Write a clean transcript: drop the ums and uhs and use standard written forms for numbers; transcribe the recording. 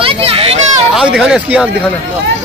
आँख दिखाना इसकी, आँख दिखाना।